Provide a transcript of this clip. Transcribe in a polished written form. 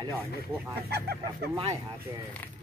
Li kuv hais, kuv maib hais tias.